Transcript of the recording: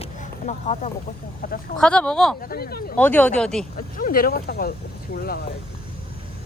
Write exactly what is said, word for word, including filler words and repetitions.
나 과자 먹고 싶어. 과자 사. 과자 먹어. 어디 어디 어디? 아, 쭉 내려갔다가 다시 올라가야지.